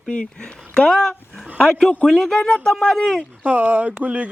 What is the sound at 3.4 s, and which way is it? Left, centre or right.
Speech, right.